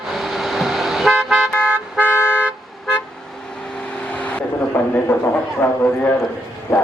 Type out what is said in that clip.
12 సంవత్సరాలు చదివారు.